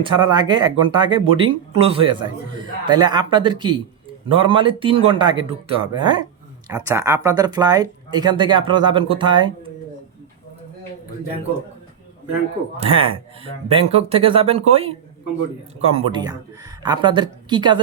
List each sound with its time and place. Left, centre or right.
0.0 s speech: centre
12.7 s speech: right